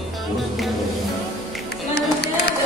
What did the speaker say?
よろしくお願いします。 Selanjutnya.